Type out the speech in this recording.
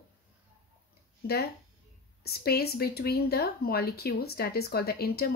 The space between the molecules, that is called the